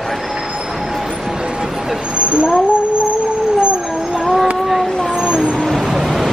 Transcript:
La la la la la la la.